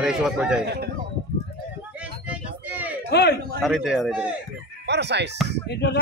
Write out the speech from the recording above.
Sumat mo dyan. Ari diri, ari diri. Para size.